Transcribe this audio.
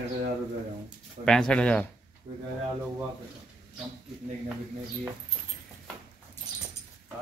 65,000। कोई कह रहा लोग इतने की है।